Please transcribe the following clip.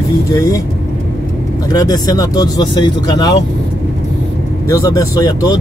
Vídeo aí. Agradecendo a todos vocês do canal. Deus abençoe a todos.